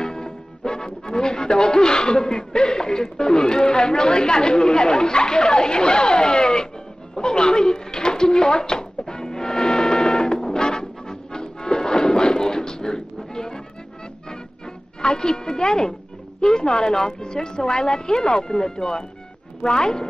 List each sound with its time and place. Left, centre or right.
0.0 s speech: left
7.2 s a sound: left
15.0 s speech: left